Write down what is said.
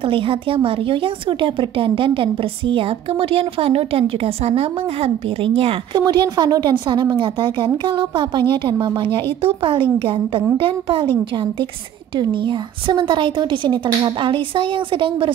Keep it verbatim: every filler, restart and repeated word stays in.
Terlihat ya Mario yang sudah berdandan dan bersiap, kemudian Vano dan juga Sana menghampirinya. Kemudian Vano dan Sana mengatakan kalau papanya dan mamanya itu paling ganteng dan paling cantik sedunia. Sementara itu di sini terlihat Alisa yang sedang